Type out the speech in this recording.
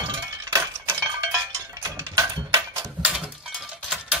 (no speech)